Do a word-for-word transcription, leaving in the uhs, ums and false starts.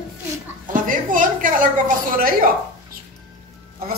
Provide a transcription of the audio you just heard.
Ela veio voando, porque ela largou a vassoura aí, ó. A vassoura.